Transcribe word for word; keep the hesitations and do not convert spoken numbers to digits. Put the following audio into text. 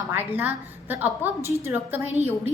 वाढला तर आपोआप जी रक्तवाहिनी एवढी.